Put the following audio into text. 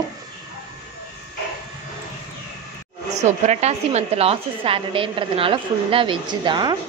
So புரட்டாசி month last சாட்டர்டேன்றதுனால ஃபுல்லாக veg தான்.